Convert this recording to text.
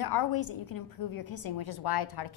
There are ways that you can improve your kissing, which is why I taught a